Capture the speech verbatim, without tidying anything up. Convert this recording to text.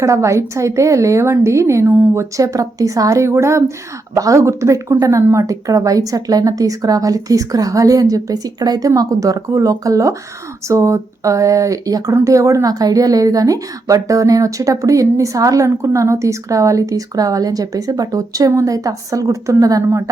ఇక్కడ వైప్స్ అయితే లేవండి. నేను వచ్చే ప్రతిసారి కూడా బాగా గుర్తుపెట్టుకుంటాను అనమాట, ఇక్కడ వైప్స్ ఎట్లయినా తీసుకురావాలి తీసుకురావాలి అని చెప్పేసి. ఇక్కడైతే మాకు దొరకవు లోకల్లో. సో ఎక్కడుంటాయో కూడా నాకు ఐడియా లేదు కానీ, బట్ నేను వచ్చేటప్పుడు ఎన్నిసార్లు అనుకున్నానో తీసుకురావాలి తీసుకురావాలి అని చెప్పేసి, బట్ వచ్చే ముందు అయితే అస్సలు గుర్తుండదు అనమాట.